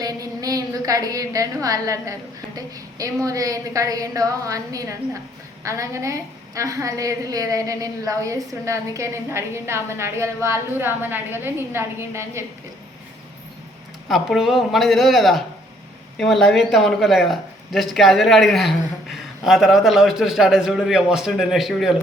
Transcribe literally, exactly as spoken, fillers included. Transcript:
నిన్నే ఎందుకు అడిగిండని వాళ్ళు అన్నారు. అంటే ఏమోలే ఎందుకు అడిగిండో అని నేను అన్నా. అనగానే ఆహా లేదు లేదు, అయినా నేను లవ్ చేస్తుండే అందుకే నిన్ను అడిగిండు, ఆమెను అడగలే, వాళ్ళు ఆమెను అడగలే నిన్ను అడిగిండు అని చెప్పారు. అప్పుడు మనకు తెలియదు కదా, ఏమో లవ్ చేస్తాం అనుకోలే కదా, జస్ట్ క్యాజువల్గా అడిగిన. ఆ తర్వాత love story start అయ్యి చూడు, ఇక వస్తుండే నెక్స్ట్ వీడియోలో.